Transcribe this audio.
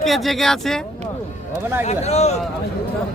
কে জেগে আছে? হবে না এগুলা।